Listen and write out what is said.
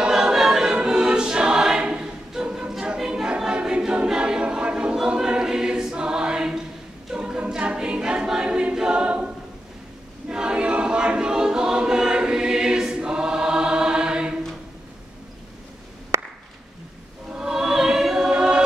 Leather boot shine. Don't come tapping at my window, now your heart no longer is mine. Don't come tapping at my window, now your heart no longer is mine.